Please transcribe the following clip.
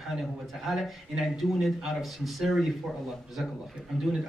Subhanahu wa ta'ala, and I'm doing it out of sincerity for Allah. Jazakallah khair. I'm doing it.